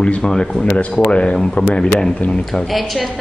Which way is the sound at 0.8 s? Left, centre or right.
Left.